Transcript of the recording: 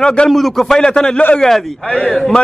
Galmudug kafaylatana la ogaadi.